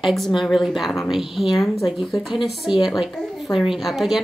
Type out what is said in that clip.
Eczema really bad on my hands. Like you could kind of see it like flaring up again.